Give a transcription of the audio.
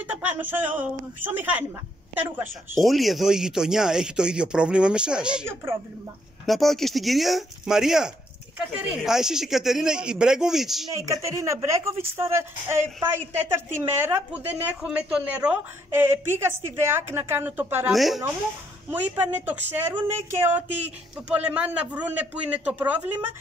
Τα πάνω στο μηχάνημα, τα ρούχα σας. Όλη εδώ η γειτονιά έχει το ίδιο πρόβλημα με εσάς; Το ίδιο πρόβλημα. Να πάω και στην κυρία Μαρία. Κατερίνα. Α, εσείς η Κατερίνα η Μπρέγκοβιτς. Ναι, η Κατερίνα Μπρέγκοβιτς τώρα πάει τέταρτη μέρα που δεν έχουμε το νερό. Πήγα στη ΔΕΑΚ να κάνω το παράπονο μου. Μου είπανε το ξέρουνε και ότι πολεμάνε να βρούνε που είναι το πρόβλημα.